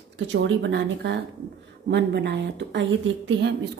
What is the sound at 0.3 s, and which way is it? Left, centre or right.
A woman's voice, right.